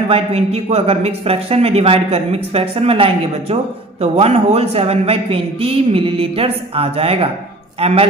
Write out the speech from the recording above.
/20 को अगर mix fraction में डिवाइड कर मिक्स फ्रैक्शन में लाएंगे बच्चों तो 1 whole 7/20 millilitres आ जाएगा, ml।